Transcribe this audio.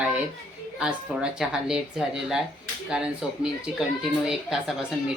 आहेत. आज थोडा चहा लेट झालेला आहे, कारण स्वप्नीलची कंटिन्यू एक तासापासून.